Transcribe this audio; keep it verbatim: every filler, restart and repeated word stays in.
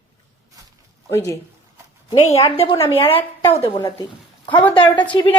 ওই যে নেই, আর দেবো না আমি, আর একটাও দেবো না। তুই খবরদার ওটা ছিবি না।